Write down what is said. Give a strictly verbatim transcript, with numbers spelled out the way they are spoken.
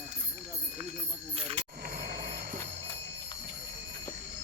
Police వాళ్ళు మాత్రం ఉన్నారు.